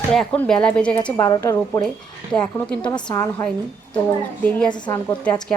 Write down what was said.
তো এখন বেলা বেজে গেছে 12টার ওপরে, তো এখনও কিন্তু আমার স্নান হয়নি, তো দেরি আছে স্নান করতে আজকে।